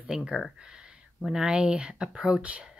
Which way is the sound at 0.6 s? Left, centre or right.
Centre.